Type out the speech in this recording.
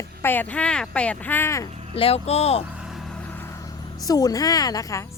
8585 แล้วก็ 05 นะคะ